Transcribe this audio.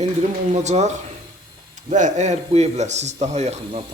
Endirim olunacaq və əgər bu evlə siz daha yaxından